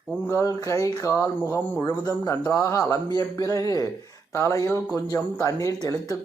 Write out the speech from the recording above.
உங்கள் கை, கால், முகம் முழுவதும் நன்றாக அலம்பிய பிறகு தலையில் கொஞ்சம் தண்ணீர் தெளித்து.